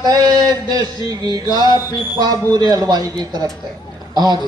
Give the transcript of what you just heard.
एक देसी घी का पीपा बूरे हलवाई की तरफ से। हाँ जी।